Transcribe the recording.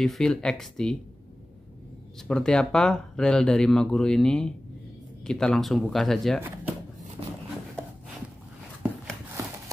Civil XT. Seperti apa rel dari Maguro ini? Kita langsung buka saja.